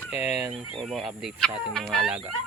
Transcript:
And for more updates sa ating mga alaga.